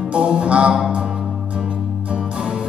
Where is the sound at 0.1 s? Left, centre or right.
Right.